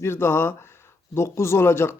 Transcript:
Bir daha 9 olacak.